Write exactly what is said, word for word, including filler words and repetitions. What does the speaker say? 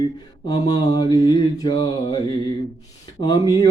আমারে চায়। আমি।